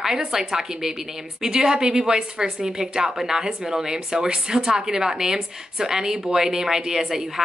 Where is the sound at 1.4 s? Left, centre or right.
Right.